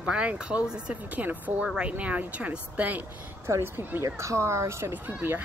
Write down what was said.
Buying clothes and stuff you can't afford right now. You're trying to stunt, show these people your car, show these people your